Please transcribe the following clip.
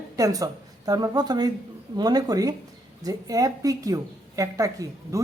Tension. তার আমরা প্রথমেই মনে করি যে APQ একটা কি দুই।